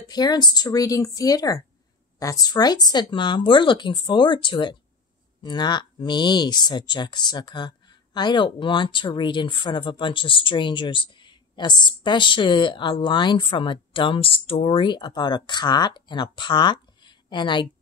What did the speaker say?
Parents to reading theater. That's right, said Mom. We're looking forward to it. Not me, said Jessica. I don't want to read in front of a bunch of strangers, especially a line from a dumb story about a cot and a pot, and I